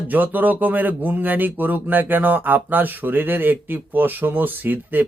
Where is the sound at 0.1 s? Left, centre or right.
Right.